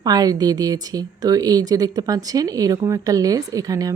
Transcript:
পায়ের দিয়ে দিয়েছি। তো এই যে দেখতে পাচ্ছেন এরকম একটা লেস এখানে।